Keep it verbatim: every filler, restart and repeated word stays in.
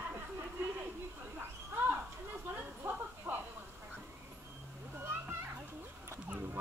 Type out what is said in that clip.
Oh, and there's one at the top up top.